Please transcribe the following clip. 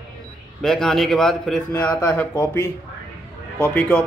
Back आने के बाद फिर इसमें आता है कॉपी। कॉपी के।